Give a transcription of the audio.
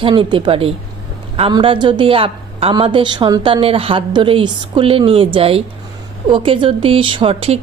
নিতে পারে। আমরা যদি আমাদের সন্তানের হাত ধরে স্কুলে নিয়ে যাই, ওকে যদি সঠিক।